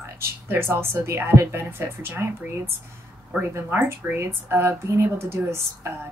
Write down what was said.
There's also the added benefit for giant breeds, or even large breeds, of being able to do a